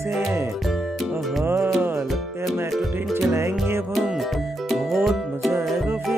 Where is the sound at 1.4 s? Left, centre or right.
Right.